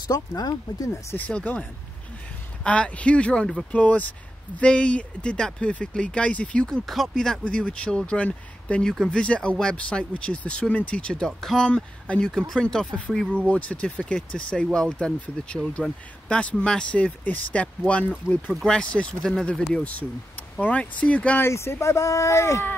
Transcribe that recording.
Stop now. My goodness, they're still going. Huge round of applause. They did that perfectly. Guys, if you can copy that with your children, then you can visit our website, which is theswimmingteacher.com, and you can print off a free reward certificate to say well done for the children. That's massive. It's step one. We'll progress this with another video soon. All right, see you guys. Say bye-bye. Bye.